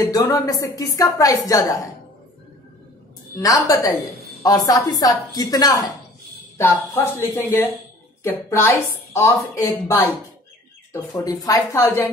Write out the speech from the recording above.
दोनों में से किसका प्राइस ज्यादा है, नाम बताइए और साथ ही साथ कितना है। तो आप फर्स्ट लिखेंगे कि प्राइस ऑफ एक बाइक तो 45,000।